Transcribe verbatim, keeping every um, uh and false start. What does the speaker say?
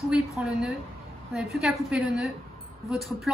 Pourri prend le nœud, vous n'avez plus qu'à couper le nœud. Votre plan.